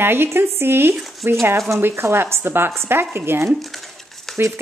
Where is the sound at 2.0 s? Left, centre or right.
Right.